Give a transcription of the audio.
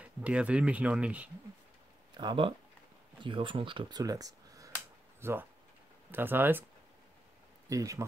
Der will mich noch nicht. Aber die Hoffnung stirbt zuletzt. So, das heißt, ich mache.